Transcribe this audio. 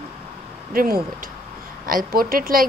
remove it. I'll put it like